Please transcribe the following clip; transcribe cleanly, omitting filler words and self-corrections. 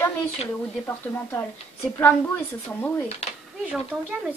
Jamais sur les routes départementales. C'est plein de boue et ça sent mauvais. Oui, j'entends bien, mais